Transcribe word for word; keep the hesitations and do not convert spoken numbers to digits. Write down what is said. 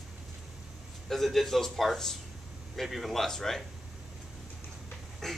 as it did those parts. Maybe even less, right?